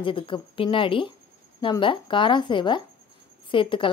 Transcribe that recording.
இதுக்கு பின்னாடி நம்ம காராசேவை சேர்த்துக்கலாம்.